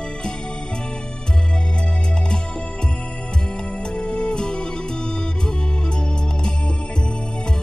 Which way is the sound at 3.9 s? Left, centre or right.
Left.